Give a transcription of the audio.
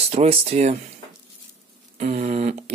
Устройстве.